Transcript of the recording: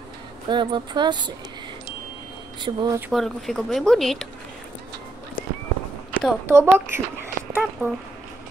Agora eu vou fazer. Esse bolo de morango ficou bem bonito. Então, toma aqui. Tá bom.